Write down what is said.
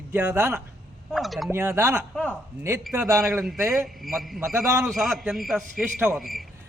ವಿದ್ಯಾದಾನ, ಕನ್ಯಾದಾನ, ನೇತ್ರದಾನಗಳಂತೆ ಮತದಾನ ಸಹ ಅತ್ಯಂತ ಶ್ರೇಷ್ಠವಾದುದು.